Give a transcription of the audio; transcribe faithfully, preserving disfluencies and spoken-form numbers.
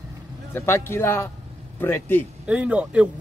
C'est pas qu'il a prêté. Eyin ɖɔ e.